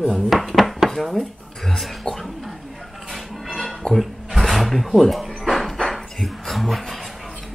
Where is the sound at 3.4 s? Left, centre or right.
Centre.